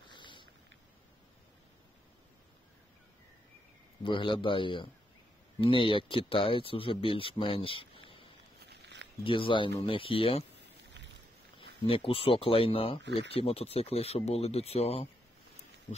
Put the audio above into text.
Виглядає не як китаєць, уже більш-менш дизайн у них є. Не кусок лайна, як ті мотоцикли, що були до цього.